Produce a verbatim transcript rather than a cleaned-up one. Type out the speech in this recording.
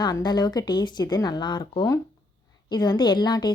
அந்த அளவுக்கு டேஸ்ட் இது நல்லாயிருக்கும். இது வந்து எல்லா டேஸ்ட்.